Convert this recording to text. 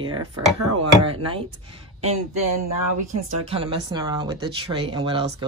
Here for her water at night. And then now we can start kind of messing around with the tray and what else goes.